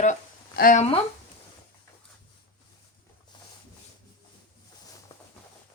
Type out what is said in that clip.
М.